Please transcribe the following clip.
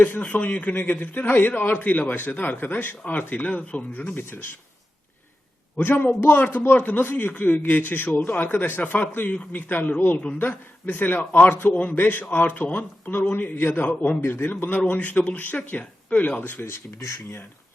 Son yükü negatiftir. Hayır, artıyla başladı arkadaş. Artıyla sonucunu bitirir. Hocam bu artı bu artı nasıl yük geçişi oldu? Arkadaşlar farklı yük miktarları olduğunda mesela artı 15, artı 10, bunlar 10 ya da 11 diyelim. Bunlar 13'te buluşacak ya. Böyle alışveriş gibi düşün yani.